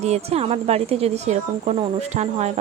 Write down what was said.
দিয়েছে। আমার বাড়িতে যদি সেরকম কোনো অনুষ্ঠান হয়।